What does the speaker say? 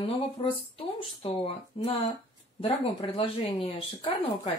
Но вопрос в том, что на дорогом предложении шикарного качества.